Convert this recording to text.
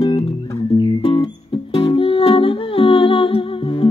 La la la la.